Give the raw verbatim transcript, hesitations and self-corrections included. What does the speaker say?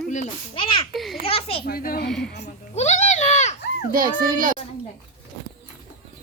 দেখ।